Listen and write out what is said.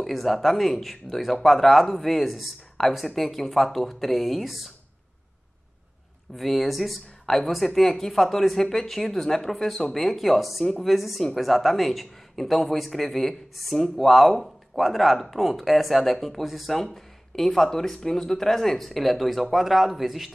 Exatamente, 2 ao quadrado vezes. Aí você tem aqui um fator 3 vezes. Aí você tem aqui fatores repetidos, né, professor? Bem aqui, ó, 5 vezes 5, exatamente. Então, vou escrever 5 ao quadrado. Pronto, essa é a decomposição em fatores primos do 300. Ele é 2 ao quadrado vezes